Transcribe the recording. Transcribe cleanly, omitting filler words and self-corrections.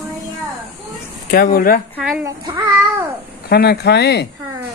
क्या बोल रहा? खाना खाओ। खाना खाएं? हाँ।